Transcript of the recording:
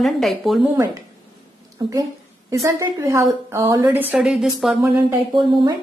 Dipole moment. Okay, isn't it? We have already studied this permanent dipole moment.